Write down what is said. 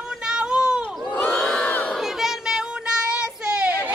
Una U. Y denme una S.